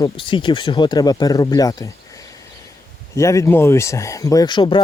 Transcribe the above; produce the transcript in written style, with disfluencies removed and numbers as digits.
Скільки всього треба переробляти. Я відмовився, бо якщо брати.